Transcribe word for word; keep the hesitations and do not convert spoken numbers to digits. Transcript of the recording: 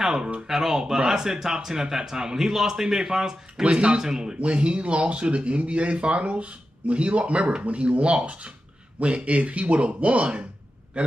Caliber at all, but Bro. I said top ten at that time. When he lost the N B A Finals, he was When he, top ten in the league. When he lost to the N B A Finals, when he lost, remember, when he lost, when if he would have won, that'd